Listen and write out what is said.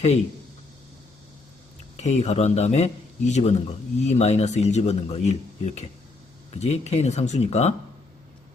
K 가로 한 다음에 2 집어넣은 거, 2 마이너스 1 집어넣은 거, 1 이렇게. 그지? K는 상수니까.